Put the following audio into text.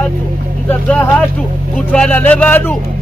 Mdzadze hatru, ngudjwalale pvanu,